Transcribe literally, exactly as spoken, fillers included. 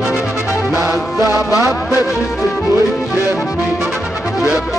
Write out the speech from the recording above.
Na zabawę wszyscy pójdziemy.